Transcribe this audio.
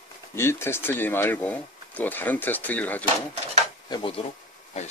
이 테스트기 말고 또 다른 테스트기를 가지고 해보도록 하겠습니다.